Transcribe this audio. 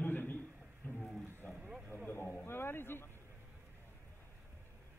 12,5, Toulouse. Ouais, allez-y.